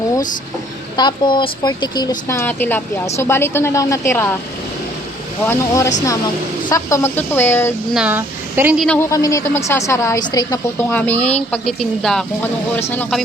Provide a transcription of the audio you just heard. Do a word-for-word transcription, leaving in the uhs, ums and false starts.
Tapos forty kilos na tilapia. So bali ito na lang natira. O anong oras na? Mag, sakto magto twelve na. Pero hindi na ho kami nito magsasara. Straight na po itong aming pagtitinda. Kung anong oras na lang kami.